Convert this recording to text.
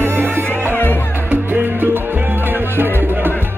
Que nunca me llega.